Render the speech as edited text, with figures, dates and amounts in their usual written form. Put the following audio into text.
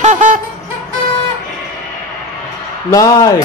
Nine.